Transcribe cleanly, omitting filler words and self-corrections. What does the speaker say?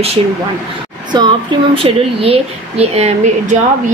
Machine 1. So optimum schedule A, job.